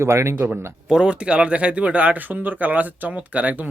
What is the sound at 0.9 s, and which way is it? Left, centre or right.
Speech, centre.